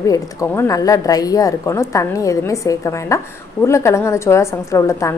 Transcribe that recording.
எடுத்துக்கோங்க. நல்லா ட்ரையாக இருக்கணும், தண்ணி எதுவுமே சேர்க்க வேண்டாம். உருளைக்கிழங்கு அந்த சோயா சங்க்ஸில் உள்ள தண்ணி.